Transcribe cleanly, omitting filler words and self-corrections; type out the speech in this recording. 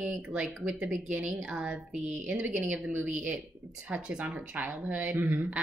Like with the beginning of the movie, it touches on her childhood.